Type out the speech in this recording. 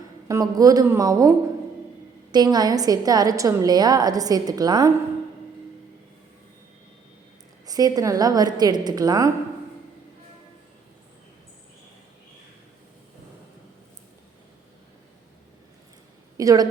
நம்ம கோதுமை மாவும் தேங்காயும் சேர்த்து அரைச்சோம் இல்லையா, அது சேர்த்துக்கலாம். சேர்த்து நல்லா வறுத்து எடுத்துக்கலாம். இதோட